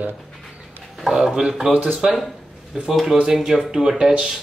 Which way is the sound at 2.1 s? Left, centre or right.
Centre.